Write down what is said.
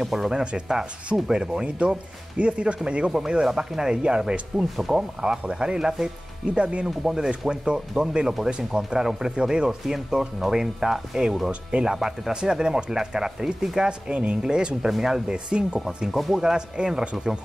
Por lo menos está súper bonito. Y deciros que me llegó por medio de la página de gearbest.com, abajo dejaré el enlace y también un cupón de descuento donde lo podéis encontrar a un precio de 290 euros. En la parte trasera tenemos las características en inglés, un terminal de 5,5 pulgadas en resolución Full